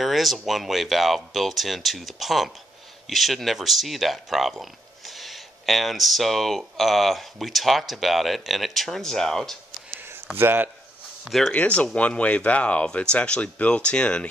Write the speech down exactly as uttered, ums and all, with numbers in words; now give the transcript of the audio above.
There is a one-way valve built into the pump. You should never see that problem. And so uh, we talked about it, and it turns out that there is a one-way valve. It's actually built in.